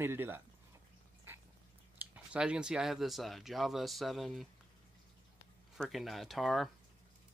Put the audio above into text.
Need to do that. So as you can see, I have this Java 7 freaking tar.